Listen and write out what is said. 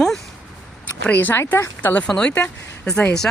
Приїжджайте, телефонуйте, заїжджайте.